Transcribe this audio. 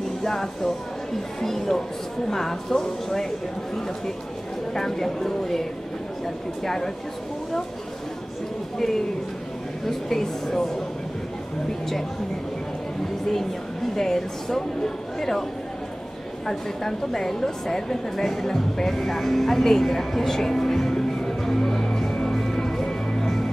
Utilizzato il filo sfumato, cioè un filo che cambia colore dal più chiaro al più scuro, e lo stesso qui c'è un disegno diverso, però altrettanto bello, serve per rendere la coperta allegra, piacevole.